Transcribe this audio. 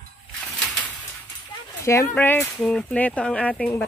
Siyempre, kumpleto ang ating.